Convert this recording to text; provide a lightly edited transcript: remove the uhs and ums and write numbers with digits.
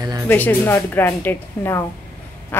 Wish is not granted now.